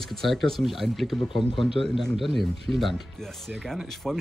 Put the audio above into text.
Gezeigt hast und ich Einblicke bekommen konnte in dein Unternehmen. Vielen Dank. Ja, sehr gerne. Ich freue mich.